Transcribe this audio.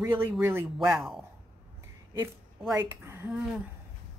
Really, really well. If like,